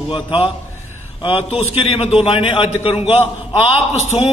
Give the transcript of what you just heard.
हुआ था, तो उसके लिए मैं दो लाइनें अर्ज करूंगा। आप।